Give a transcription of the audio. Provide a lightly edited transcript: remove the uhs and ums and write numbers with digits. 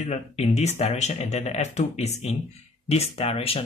in this direction, and then the F2 is in this direction.